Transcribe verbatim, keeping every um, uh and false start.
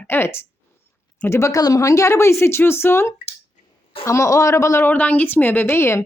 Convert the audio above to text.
Evet. Hadi bakalım hangi arabayı seçiyorsun? Ama o arabalar oradan gitmiyor bebeğim.